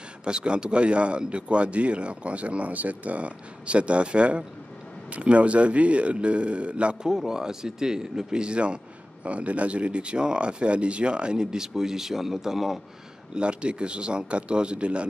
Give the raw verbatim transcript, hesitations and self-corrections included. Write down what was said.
Parce qu'en tout cas, il y a de quoi dire concernant cette, cette affaire. Mais vous avez vu, le, la Cour a cité le président de la juridiction a fait allusion à une disposition, notamment l'article soixante-quatorze de la